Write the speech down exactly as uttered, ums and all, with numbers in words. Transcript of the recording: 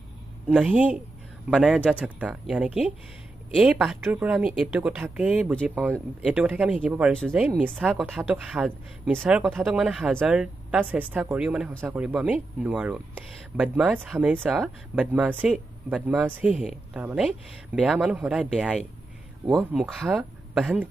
नहीं बनाया जा सकता। यानी कि এই পাঠটোৰ পৰা আমি এইটো কথাকে বুজি পাওঁ, এইটো কথাকে আমি শিকিব পাৰিছোঁ যে মিছা কথাটোক হাজ মিছাৰ কথাটোক মানে হাজাৰটা চেষ্টা কৰিও মানে সঁচা কৰিব আমি নোৱাৰোঁ। बदमाश हमेशा बदमाशी बदमाश ही है। তাৰমানে বেয়া মানুহ সদায় বেয়াই। वह मुखा पहन।